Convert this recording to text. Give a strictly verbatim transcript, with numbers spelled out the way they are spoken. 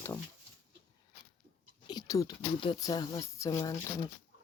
І тут буде цегла з цементом.